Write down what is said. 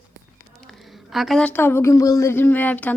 Arkadaşlar, bugün bıldırcın veya bir tane